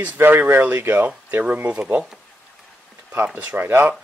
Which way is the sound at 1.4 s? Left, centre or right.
Right.